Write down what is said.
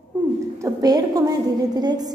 तो पेड़ को मैं धीरे धीरे।